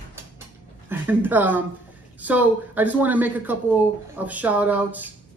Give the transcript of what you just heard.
And so I just want to make a couple of shout outs.